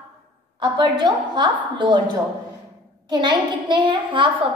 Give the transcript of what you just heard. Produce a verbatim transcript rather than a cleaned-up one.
upper jaw, half lower jaw. Canine कितने हैं? Half.